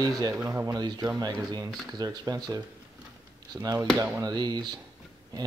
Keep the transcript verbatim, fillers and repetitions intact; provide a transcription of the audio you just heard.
These yet. We don't have one of these drum magazines because they're expensive. So now we got one of these.